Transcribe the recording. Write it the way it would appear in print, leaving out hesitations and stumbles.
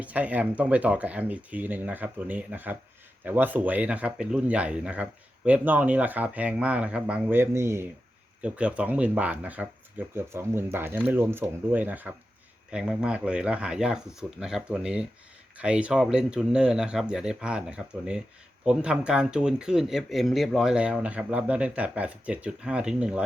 ใช้แอมป์ต้องไปต่อกับแอมป์อีกทีหนึ่งนะครับ ตัวนี้นะครับ แต่ว่าสวยนะครับเป็นรุ่นใหญ่นะครับ เวฟนอกนี้ราคาแพงมากนะครับ บางเวฟนี่เกือบเกือบ20,000 บาทนะครับ เกือบเกือบ20,000 บาทยังไม่รวมส่งด้วยนะครับ แพงมากๆเลยแล้วหายากสุดๆนะครับ ตัวนี้ใครชอบเล่น tuner นะครับ อย่าได้พลาดนะครับ ตัวนี้ผมทำการจูนคลื่น FM เรียบร้อยแล้วนะครับ รับได้ตั้งแต่ 87.5 ถึง